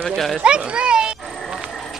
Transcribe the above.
Guys. That's me.